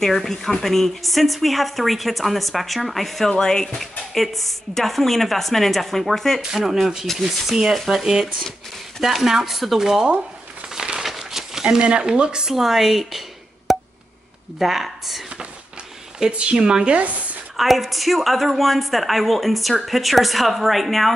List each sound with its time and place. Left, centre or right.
0.0 s a woman's voice: centre
6.6 s a woman's voice: centre
7.1 s speech: centre
7.5 s speech: centre
9.0 s speech: centre
10.7 s crumpling: centre
11.1 s a sound: centre
11.8 s speech: right; by 13.2 s centre
13.7 s a sound: centre
14.6 s a woman's voice: centre
16.3 s speech: right
17.0 s speech: right
17.6 s a woman's voice: centre